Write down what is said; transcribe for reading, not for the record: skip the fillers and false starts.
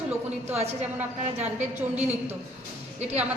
লোকনৃত্য আছে, যেমন আপনারা জানবেন চণ্ডী নৃত্য, এটি আমাদের।